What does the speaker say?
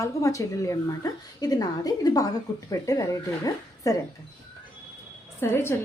నాలుగు మా చెల్లెలు అనమాట. ఇది నాది. ఇది బాగా కుట్టు పెట్టే వెరైటీగా. సరే అక్క. సరే చెల్లి.